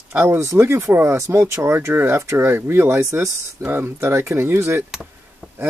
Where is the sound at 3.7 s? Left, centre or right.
Right.